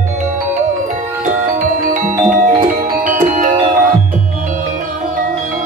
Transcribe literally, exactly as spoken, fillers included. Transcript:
(no speech)